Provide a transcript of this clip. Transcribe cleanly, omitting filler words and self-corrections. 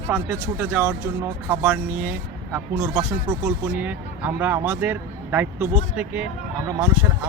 প্রান্তে ছুটে যাওয়ার জন্য খাবার নিয়ে, পুনর্বাসন প্রকল্প নিয়ে আমরা আমাদের দায়িত্ববোধ থেকে আমরা মানুষের।